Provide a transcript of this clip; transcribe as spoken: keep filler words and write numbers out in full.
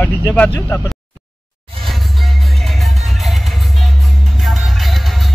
DJ ବାଜୁ ତାପରେ।